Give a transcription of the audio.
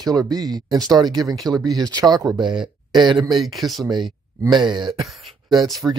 Killer B and started giving Killer B his chakra back, and it made Kisame mad. That's freaking